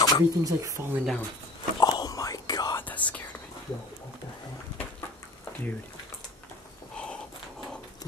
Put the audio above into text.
Everything's like falling down. Oh my god, that scared me. Yo, what the heck? Dude.